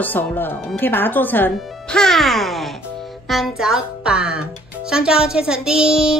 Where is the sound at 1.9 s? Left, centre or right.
Centre.